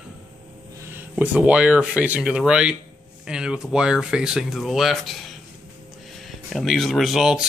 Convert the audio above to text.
With the wire facing to the right and with the wire facing to the left. And these are the results.